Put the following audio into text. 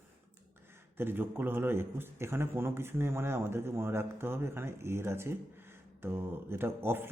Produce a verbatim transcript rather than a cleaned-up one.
তাহলে যোগ করলে হলো একুশ। এখানে কোনো কিছু নেই, মানে আমাদেরকে মনে রাখতে হবে এখানে এর আছে, তো যেটা অফ।